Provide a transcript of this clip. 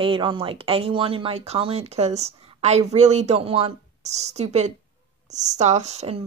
On like anyone in my comment, because I really don't want stupid stuff in